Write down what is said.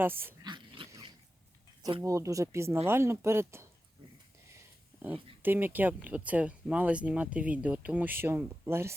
Це було дуже пізнавально перед тим, як я це мала знімати відео, тому що.